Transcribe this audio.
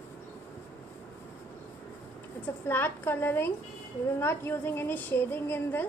It's a flat coloring. We will not using any shading in this.